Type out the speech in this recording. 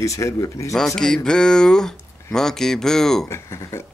He's head whipping. He's Monkey excited. Boo, Monkey Boo.